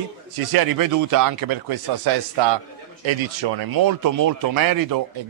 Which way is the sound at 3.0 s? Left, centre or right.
Right.